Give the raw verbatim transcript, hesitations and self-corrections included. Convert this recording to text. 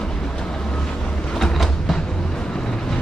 (no speech)